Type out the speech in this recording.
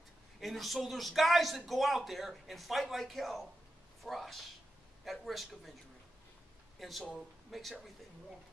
And so there's guys that go out there and fight like hell for us at risk of injury. And so it makes everything more.